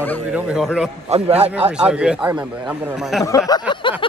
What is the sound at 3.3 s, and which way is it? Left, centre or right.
Speech, centre.